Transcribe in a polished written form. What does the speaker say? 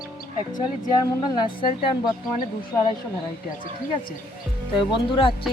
Actually জিয়ার মন্ডল নার্সারিতে এখন বর্তমানে 200-250 ভ্যারাইটি আছে, ঠিক আছে। তো বন্ধুরা হচ্ছে।